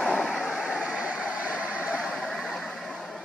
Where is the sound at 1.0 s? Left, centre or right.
Right.